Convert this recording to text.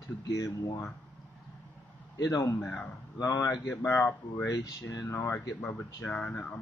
To getting one. It don't matter. Long I get my operation, long I get my vagina, I'm